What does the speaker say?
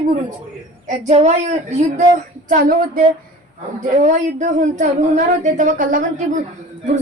बुरुज. जेव्हा युद्ध चालू होते, जेव्हा युद्ध चालू होणार होते, तेव्हा कलावंती.